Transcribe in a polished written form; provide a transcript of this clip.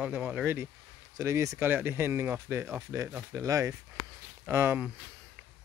Of them already. So they're basically at the ending of the life.